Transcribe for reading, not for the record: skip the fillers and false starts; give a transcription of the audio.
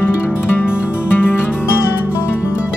(no speech)